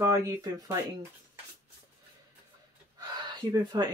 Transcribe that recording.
You've been fighting.